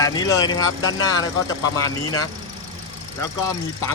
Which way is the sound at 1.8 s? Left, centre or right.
Left.